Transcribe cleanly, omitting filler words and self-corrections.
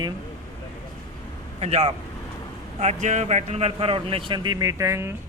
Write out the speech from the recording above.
پنجاب۔ اج veteran welfare organisation دی meeting.